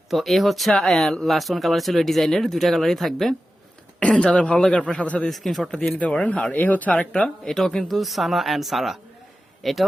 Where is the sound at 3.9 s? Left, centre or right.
Centre.